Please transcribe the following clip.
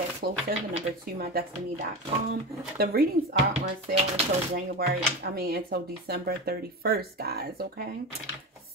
Closer, the number 2, mydestiny.com. The readings are on sale until until December 31st, guys, okay?